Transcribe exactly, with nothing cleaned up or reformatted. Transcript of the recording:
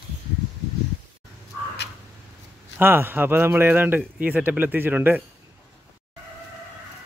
ആ അപ്പോൾ നമ്മൾ ഏതാണ്ട് ഈ സെറ്റപ്പിൽ എത്തിച്ചിട്ടുണ്ട്.